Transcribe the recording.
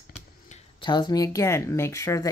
Tells me again, make sure that